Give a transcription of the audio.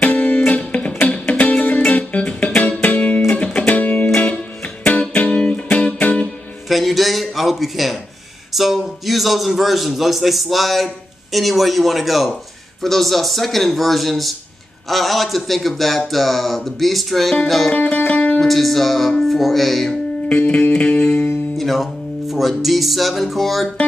Can you dig it? I hope you can. So use those inversions. They slide anywhere you want to go. For those second inversions, I like to think of that the B string note, which is for a, you know, for a D7 chord.